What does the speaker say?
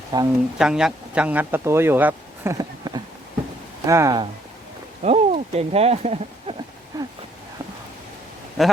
ช่างงัดประตูอยู่ครับ โอ้เก่งแท้